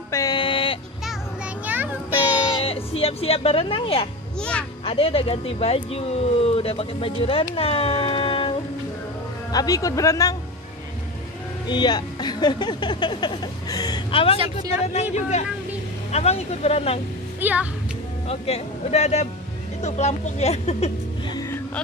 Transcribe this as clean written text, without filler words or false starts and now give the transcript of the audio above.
Nyampe. Kita udah nyampe. Siap-siap berenang ya? Iya. Ade udah ganti baju, udah pakai baju renang. Abi ikut berenang? Iya. Abang ikut berenang juga. Berenang, Bi. Abang ikut berenang? Iya. Oke, udah ada itu pelampung ya.